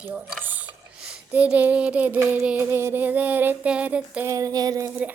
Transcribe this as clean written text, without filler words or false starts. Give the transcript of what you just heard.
Diyoruz.